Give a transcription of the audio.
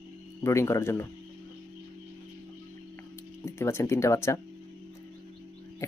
Brooding করার জন্য। দেখতে পাচ্ছেন তিনটা বাচ্চা।